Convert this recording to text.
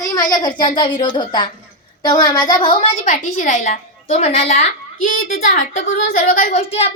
माझ्या घरच्यांचा विरोध होता. तेव्हा माझा भाऊ माझी पाठीशी राहिला. तो म्हणाला की त्याचा हट्ट पुरवून सर्व काही गोष्टी.